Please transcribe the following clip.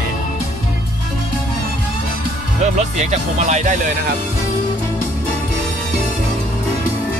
เพิ่มลดเสียงจากพวงมาลัยได้เลยนะครับ